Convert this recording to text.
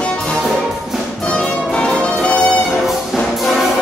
(no speech)